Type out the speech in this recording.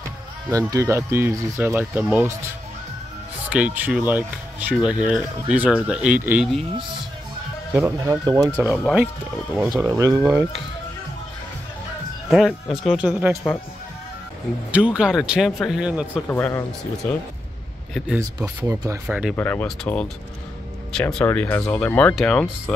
And then do got these. These are like the most skate shoe like shoe right here. These are the 880s. They don't have the ones that I like though, the ones that I really like. All right, let's go to the next spot. Do got a Champs right here. Let's look around, see what's up. It is before Black Friday, but I was told Champs already has all their markdowns, so